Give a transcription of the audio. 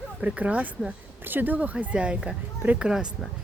Прекрасна, пречудова хазяйка, прекрасна.